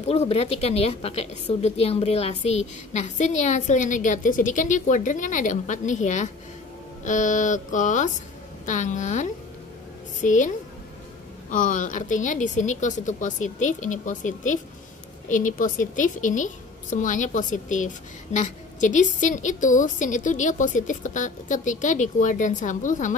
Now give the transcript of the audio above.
Berarti kan ya, pakai sudut yang berelasi. Nah, sin yang hasilnya negatif, jadi kan dia kuadran kan ada 4 nih ya. Cos, tangen, sin, all. Artinya di sini cos itu positif, ini positif, ini positif, ini semuanya positif. Nah, jadi sin itu dia positif ketika di kuadran 1 sama.